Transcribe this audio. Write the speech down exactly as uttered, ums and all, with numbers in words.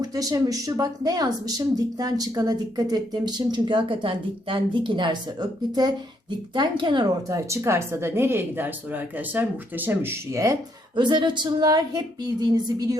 Muhteşem üçlü, bak ne yazmışım? Dikten çıkana dikkat et demişim. Çünkü hakikaten dikten dik inerse Öklit'e, dikten kenar ortay çıkarsa da nereye gider soru arkadaşlar? Muhteşem üçlüye. Özel açılar hep bildiğinizi biliyorum.